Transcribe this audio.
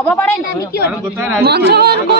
হ'ব পাৰে। মঞ্চখন।